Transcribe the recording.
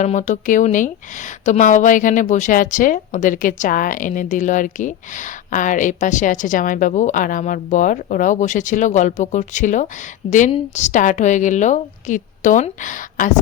মতো কেউ নেই। তো মা বাবা এখানে বসে আছে, ওদেরকে চা এনে দিল আর কি। আর এই পাশে আছে জামাইবাবু আর আমার বর, ওরাও বসেছিল, গল্প করছিল। দেন স্টার্ট হয়ে গেল কীর্তন। আজ।